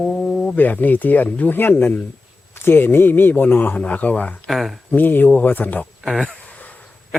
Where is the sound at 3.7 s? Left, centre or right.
Left.